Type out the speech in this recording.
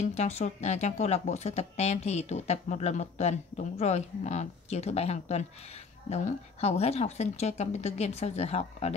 Trong câu lạc bộ sưu tập tem thì tụ tập một lần một tuần, đúng rồi, chiều thứ bảy hàng tuần. Đúng, hầu hết học sinh chơi computer game sau giờ học. Ở.